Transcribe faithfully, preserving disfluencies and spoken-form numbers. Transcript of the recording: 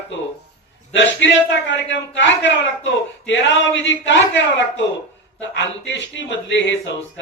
लागतो? दशक्रियाचा कार्यक्रम का करावा लागतो? तेरावा विधी का करावा लागतो? तर अंत्येष्टी मधले हे संस्कार.